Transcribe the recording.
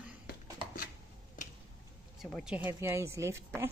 So what you have here is left back.